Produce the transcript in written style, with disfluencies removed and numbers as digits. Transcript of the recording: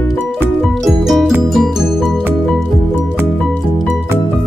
(no speech)